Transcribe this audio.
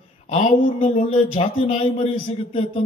ಆ ಊರಿನಲ್ಲಿ ಒಳ್ಳೆ ಜಾತಿ ನಾಯಿ ಮರಿ ಸಿಗುತ್ತೆ.